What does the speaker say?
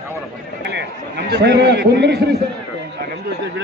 Sir, ಕುಂದ್ರಿಸ್ರಿ sir.